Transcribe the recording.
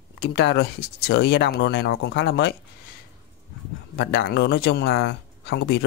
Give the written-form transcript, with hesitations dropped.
Kiểm tra rồi, sợi dây đồng đồ này nó còn khá là mới. Bạch đạn đồ nói chung là không có bị.